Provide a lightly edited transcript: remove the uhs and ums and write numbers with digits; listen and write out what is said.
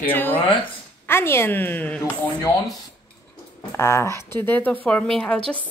Carrots. Onion. Two onions. Today though for me, I'll just